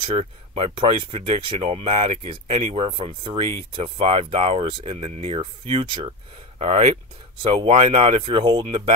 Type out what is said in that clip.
My price prediction on Matic is anywhere from $3 to $5 in the near future. All right, so why not, if you're holding the